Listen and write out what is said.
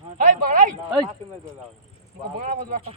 এই বাড়াই। এই। বাড়া।